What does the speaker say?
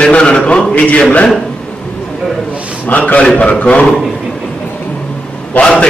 என்ன நடக்கும்? ஏஜிஎம்ல மாக்காளி பறக்கும், வார்த்தை.